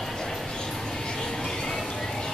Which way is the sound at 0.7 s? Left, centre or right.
Centre.